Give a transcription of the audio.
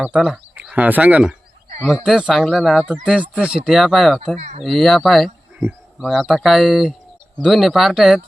सांगतो ना. हां, सांगा ना. मग तेच सांगलं ना आता, तेच ते सिटी या पाय होतं या पाय. मग आता काय दोन्ही पार्ट्या आहेत.